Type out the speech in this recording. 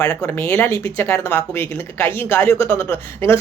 വഴക്കുറ മേലാൽ ഈ പിച്ചക്കാരെന്ന് വാക്ക് ഉപയോഗിക്കില്ല. നിങ്ങൾക്ക് കയ്യും കാലും ഒക്കെ തന്നിട്ട് നിങ്ങൾ.